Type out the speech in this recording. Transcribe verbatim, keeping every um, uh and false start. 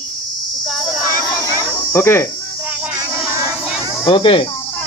Okay okay.